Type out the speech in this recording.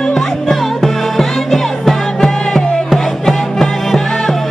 Nadie sabe qué te pasó.